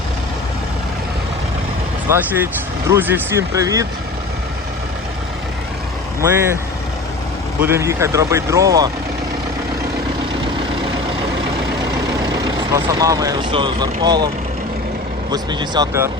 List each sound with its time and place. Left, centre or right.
2.1 s speech: centre
6.2 s speech: centre
7.6 s speech: centre
12.7 s speech: centre
15.3 s speech: centre